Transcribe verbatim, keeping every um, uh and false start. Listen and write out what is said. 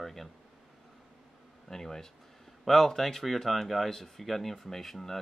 Again. Anyways, well, thanks for your time, guys. If you got any information, uh,